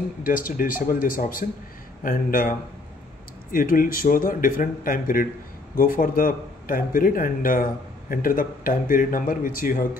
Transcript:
Just disable this option and it will show the different time period. Go for the time period and enter the time period number which you have.